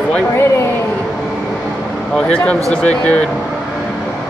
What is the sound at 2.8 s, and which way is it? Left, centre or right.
Speech, centre.